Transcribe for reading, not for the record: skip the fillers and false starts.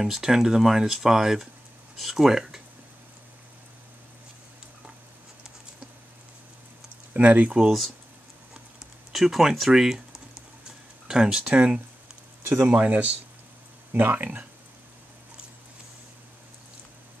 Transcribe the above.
Times 10 to the minus 5 squared. And that equals 2.3 times 10 to the minus 9.